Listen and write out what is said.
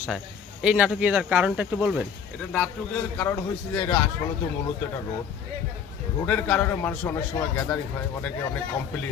এই নাটকীয়তার কারণটা একটু বলবেন? এটা নাটকের কারণ হয়েছে যে এটা আসলে তো মূলত এটা রোডের কারণে মানুষ অনেক সময় গ্যাদারিং হয়, অনেকে অনেক কমপ্লেন।